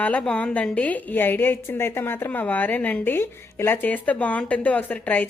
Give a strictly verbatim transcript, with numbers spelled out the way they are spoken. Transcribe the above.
చాలా బాగుందండి. ఈ ఐడియా ఇచ్చింది అయితే మాత్రం మా వారేనండి. ఇలా చేస్తే బాగుంటుంది, ఒకసారి ట్రై.